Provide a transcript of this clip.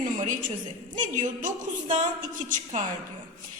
Numarayı çözelim. Ne diyor? 9'dan 2 çıkar diyor.